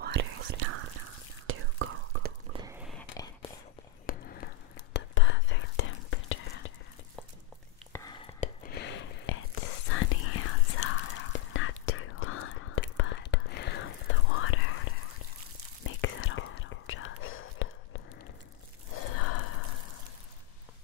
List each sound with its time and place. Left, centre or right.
0.0 s whispering: right
2.5 s a sound: centre
3.0 s whispering: centre
4.0 s whispering: left
7.9 s chopping: centre
8.4 s whispering: left
19.1 s a sound: left